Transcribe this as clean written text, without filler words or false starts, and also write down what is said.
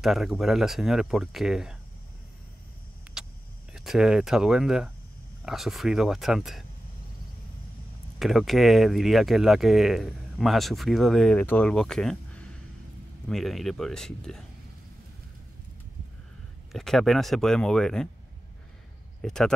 Recuperarla, señores, porque esta duenda ha sufrido bastante. Creo que diría que es la que más ha sufrido de todo el bosque, ¿eh? Mire, mire, pobrecita. Es que apenas se puede mover, ¿eh? Está